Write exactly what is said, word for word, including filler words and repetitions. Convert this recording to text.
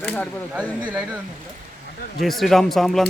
జై శ్రీరామ్ సాములు.